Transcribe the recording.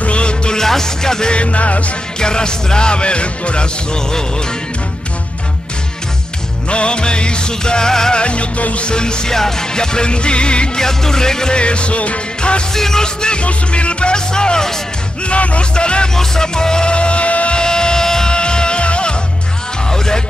Roto las cadenas que arrastraba el corazón. No me hizo daño tu ausencia y aprendí que a tu regreso, así nos demos mil besos, no nos daremos amor. Ahora.